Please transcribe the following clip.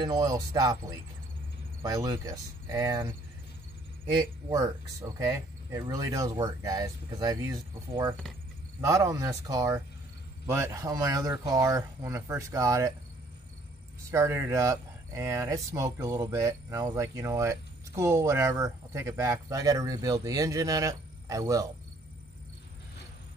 Oil Stop Leak by Lucas, and it works, okay? It really does work, guys, because I've used it before. Not on this car, but on my other car when I first got it, started it up, and it smoked a little bit, and I was like, you know what, it's cool, whatever, I'll take it back. If I got to rebuild the engine in it, I will.